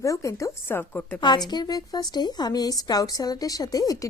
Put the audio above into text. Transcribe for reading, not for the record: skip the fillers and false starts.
কিন্তু সার্ভ করতে পারেন। আজকের ব্রেকফাস্টে আমি এই স্প্রাউট স্যালাডের সাথে একটি